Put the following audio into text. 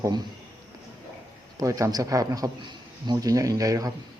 ผม ปล่อยต๋ามสภาพนะครับ บ่ฮู้จะเยียะอย่างใดแล้วครับ